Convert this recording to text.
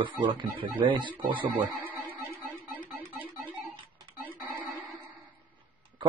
Before I can progress, possibly.